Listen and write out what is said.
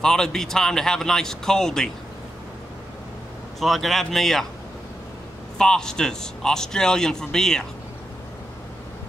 Thought it'd be time to have a nice coldie. So I grabbed me a Foster's Australian for beer.